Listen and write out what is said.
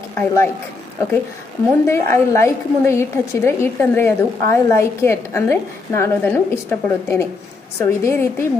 I like. Okay, ಮುಂದೆ I like ಮುಂದೆ it ಹಚ್ಚಿದರೆ ಇಟ್ ಅಂದರೆ ಅದು, I like it ಅಂದರೆ ನಾನು ಅದನ್ನು ಇಷ್ಟಪಡುತ್ತೇನೆ. ಸೊ ಇದೇ ರೀತಿ.